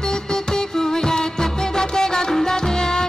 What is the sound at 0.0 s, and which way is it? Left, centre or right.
Music, centre.